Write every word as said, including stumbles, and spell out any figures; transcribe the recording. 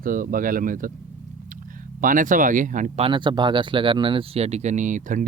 बघायला मिळतात. पाण्याचा भाग आहे आणि पाण्याचा भाग असल्याकारणानेच या ठिकाणी थंडी.